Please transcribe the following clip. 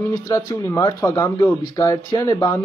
ადმინისტრაციული მართვა-გამგეობის გაერთიანება.